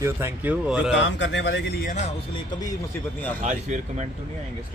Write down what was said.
Thank you. और जो काम करने वाले के लिए है ना, उसके लिए कभी मुसीबत नहीं आ सकती। आज फिर कमेंट तो नहीं आएंगे?